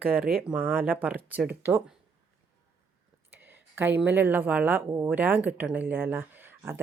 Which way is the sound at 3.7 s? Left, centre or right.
Right.